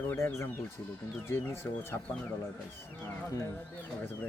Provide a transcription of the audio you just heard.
ওটা এক্সাম্পল ছিল, কিন্তু যে নিচে ও $56 পাইছে। ওর কাছে প্রায়।